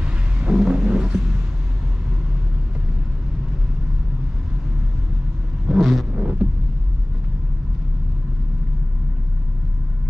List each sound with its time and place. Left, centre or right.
0.0 s thunder: right
0.7 s a sound: centre
0.9 s vehicle: right
5.8 s vehicle: centre
6.1 s music: right